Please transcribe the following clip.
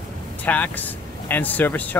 Tax and service charge.